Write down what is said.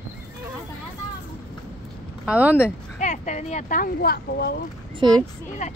¿A dónde? Este venía tan guapo, guapo. Sí. Y la